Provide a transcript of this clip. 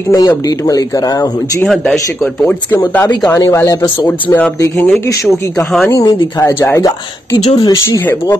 एक नई अपडेट में लेकर आया हूं। जी हां दर्शक, रिपोर्ट्स के मुताबिक आने वाले एपिसोड्स में आप देखेंगे कि शो की कहानी में दिखाया जाएगा कि जो ऋषि है वो।